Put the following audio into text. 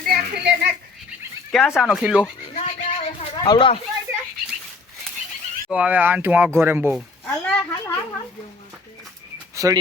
ક્યાં છે આનો ખીલો? આવડા તો હવે આનથી હું આઘો રેમ બહુ. સડી.